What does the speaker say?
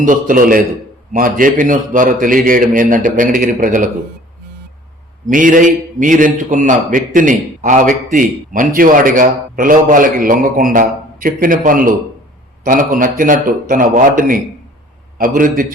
ముందస్తులో లేదు. మా JP news ద్వారా తెలియజేయడం ఏంటంటే వెంకటగిరి ప్రజలకు, మీరై మీరెంచుకున్న వ్యక్తిని ఆ వ్యక్తి మంచివాడిగా ప్రలోభాలకి లొంగకుండా చెప్పిన పనులు తనకు నచ్చినట్టు తన వార్డుని అభివృద్ధి.